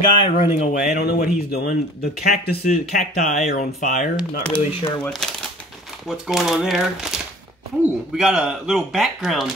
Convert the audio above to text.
Guy running away. I don't know what he's doing. The cacti are on fire. Not really sure what's going on there. Ooh, we got a little background